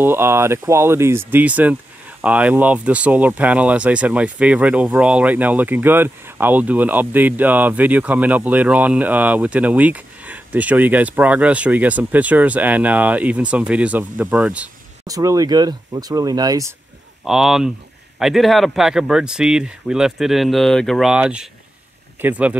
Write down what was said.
The quality is decent. I love the solar panel. As I said, my favorite overall right now, looking good. I will do an update video coming up later on within a week to show you guys progress, show you guys some pictures, and even some videos of the birds. Looks really good. Looks really nice. I did have a pack of bird seed. We left it in the garage. Kids left it.